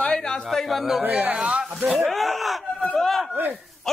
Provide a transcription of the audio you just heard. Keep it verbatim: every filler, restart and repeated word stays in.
भाई रास्ता ही बंद हो गया यार।